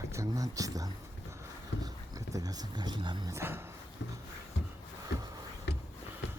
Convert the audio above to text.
장난치던 그때가 생각이 납니다.